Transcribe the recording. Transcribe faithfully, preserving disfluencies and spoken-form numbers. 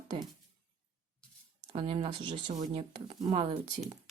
Вони в нас вже сьогодні мали оці.